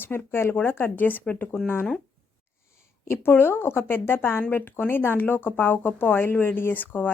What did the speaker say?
పచ్చిమిరపకాయలు కూడా కట్ చేసి పెట్టుకున్నాను. ఇప్పుడు ఒక పెద్ద ప్యాన్ పెట్టుకొని దాంట్లో ఒక పావు కప్పు ఆయిల్ వేడి చేసుకోవాలి.